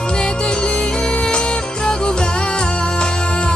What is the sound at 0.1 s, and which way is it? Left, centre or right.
Music, left.